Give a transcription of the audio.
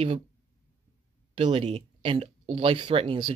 And life-threatening.